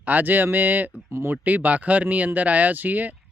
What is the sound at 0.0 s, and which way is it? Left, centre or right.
Speech, right.